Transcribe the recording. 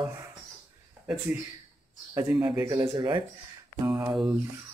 Let's see. I think my vehicle has arrived. Now I'll